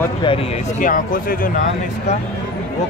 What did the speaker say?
बहुत प्यारी है। इसकी आंखों से जो नाम है इसका वो।